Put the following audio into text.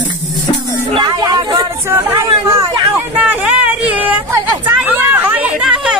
माया गर्छु नहेरी चाहियो होइन।